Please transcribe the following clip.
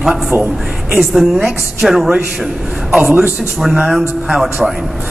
Platform is the next generation of Lucid's renowned powertrain.